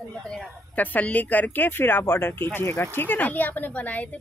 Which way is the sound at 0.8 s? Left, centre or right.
Left.